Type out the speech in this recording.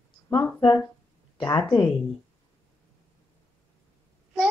Martha, Daddy.